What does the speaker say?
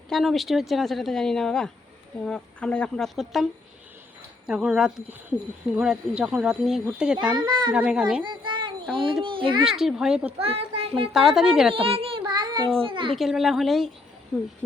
কেন বৃষ্টি হচ্ছে না সেটা তো জানি না বাবা। তো আমরা যখন রথ করতাম, তখন রথ ঘোরা, যখন রথ নিয়ে ঘুরতে যেতাম গ্রামে গ্রামে, তখন কিন্তু এই বৃষ্টির ভয়ে মানে তাড়াতাড়ি বেরোতাম। তো বিকেলবেলা হলেই।